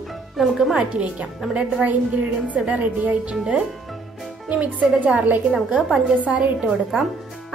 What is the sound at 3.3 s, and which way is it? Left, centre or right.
A woman's voice, centre.